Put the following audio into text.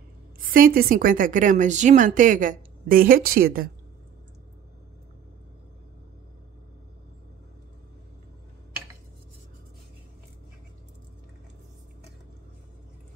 150 gramas de manteiga derretida.